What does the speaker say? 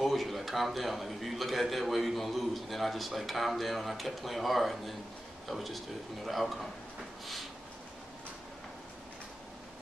Like, calm down. Like, if you look at it that way, we're gonna lose. And then I just like calmed down and I kept playing hard, and then that was just the outcome.